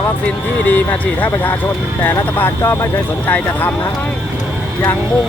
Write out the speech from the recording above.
วัคซีนที่ดีมาฉีดให้ประชาชน แต่รัฐบาลก็ไม่เคยสนใจจะทำนะ ยังมุ่ง